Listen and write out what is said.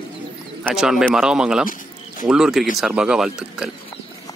Match won by Maravamangalam. உள்ளூர் cricket சார்பாக வாழ்த்துக்கள்.